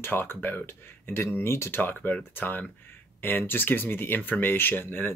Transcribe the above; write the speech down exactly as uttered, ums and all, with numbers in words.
Talk about and didn't need to talk about at the time, and just gives me the information. And it